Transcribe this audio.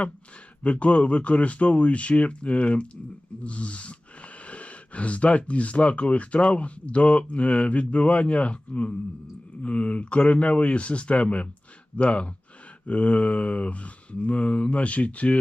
Використовуючи здатність злакових трав до відбивання кореневої системи. Да. Значить,